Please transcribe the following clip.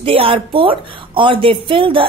They are poured or they fill the